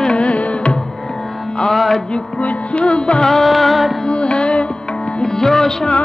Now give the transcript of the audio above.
आज कुछ बात है जो।